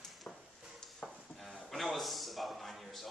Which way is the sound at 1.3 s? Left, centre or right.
Centre.